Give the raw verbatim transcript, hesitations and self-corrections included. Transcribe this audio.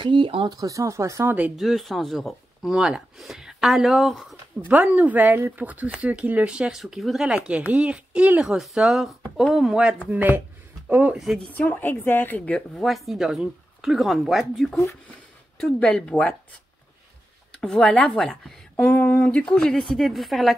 Prix entre cent soixante et deux cents euros. Voilà. Alors, bonne nouvelle pour tous ceux qui le cherchent ou qui voudraient l'acquérir, il ressort au mois de mai aux éditions Exergue. Voici dans une plus grande boîte, du coup, toute belle boîte. Voilà, voilà. On, du coup, j'ai décidé de vous faire la